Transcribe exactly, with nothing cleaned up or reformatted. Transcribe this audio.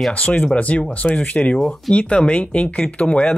Em ações do Brasil, ações do exterior e também em criptomoeda.